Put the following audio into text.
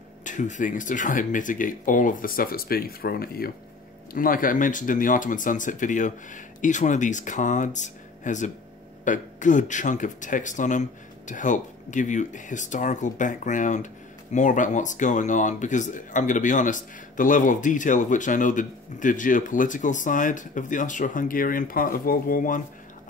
Two things to try and mitigate all of the stuff that's being thrown at you. And like I mentioned in the Ottoman Sunset video, each one of these cards has a good chunk of text on them to help give you historical background, more about what's going on, because I'm going to be honest, the level of detail of which I know the geopolitical side of the Austro-Hungarian part of World War I,